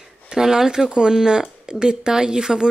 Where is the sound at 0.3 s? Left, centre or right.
Centre.